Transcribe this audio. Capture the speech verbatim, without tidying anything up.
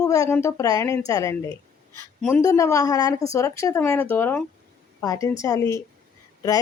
వేగంతో ప్రయాణించాలండి. ముందున్న వాహనానికి సురక్షితమైన దూరం పాటించాలి.